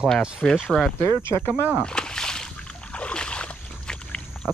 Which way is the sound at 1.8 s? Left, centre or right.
Centre.